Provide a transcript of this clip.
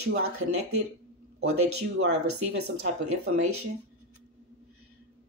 You are connected or that you are receiving some type of information.